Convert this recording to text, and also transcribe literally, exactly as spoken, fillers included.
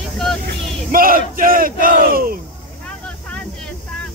マッチェント。番号さんじゅうさん。